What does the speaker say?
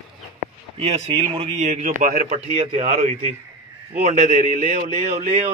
ये असील मुर्गी एक जो बाहर पट्टी है तैयार हुई थी, वो अंडे दे रही है। ले आओ ले आओ ले आओ।